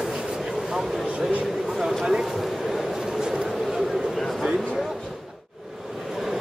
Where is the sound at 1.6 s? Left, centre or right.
Centre.